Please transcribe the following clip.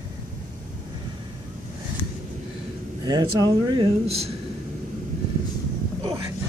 That's all there is.